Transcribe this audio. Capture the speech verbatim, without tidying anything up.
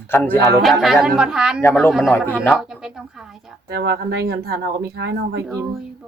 คันสิเอารถจักร หาเงินบ่ทัน ยามาล่มมันหน่อยปีเนาะ จำเป็นต้องขายเจ้า แต่ว่าคันได้เงินทันเราก็มีค่ายเนาะไว้กิน โดย